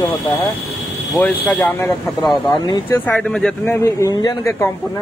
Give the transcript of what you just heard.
होता है वो इसका जाने का खतरा होता है। और नीचे साइड में जितने भी इंजन के कंपोनेंट।